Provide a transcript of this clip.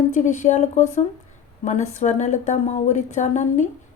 మంచి విషయాల కోసం మన స్వర్ణలత మా ఊరి ఛానల్ని.